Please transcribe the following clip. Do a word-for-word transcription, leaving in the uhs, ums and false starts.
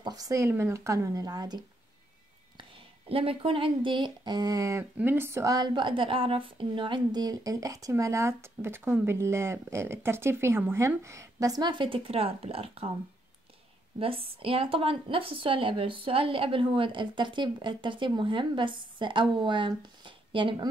تفصيل من القانون العادي. لما يكون عندي آه، من السؤال بقدر أعرف إنه عندي الاحتمالات بتكون بالترتيب فيها مهم، بس ما في تكرار بالأرقام. بس يعني طبعا نفس السؤال اللي قبل، السؤال اللي قبل هو الترتيب الترتيب مهم بس أو يعني.